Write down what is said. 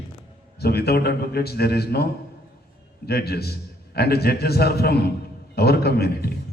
So without advocates there is no judges, and judges are from our community.